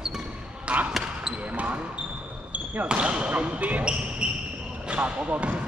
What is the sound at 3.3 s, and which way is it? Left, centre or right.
Speech, right.